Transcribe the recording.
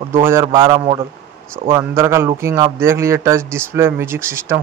और 2012 मॉडल। और अंदर का लुकिंग आप देख लीजिए, touch display, music system.